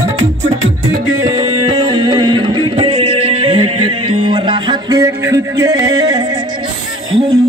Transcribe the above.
टुक टुक गे। तोरा देख के हम।